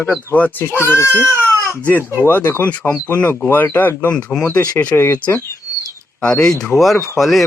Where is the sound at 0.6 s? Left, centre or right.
Left.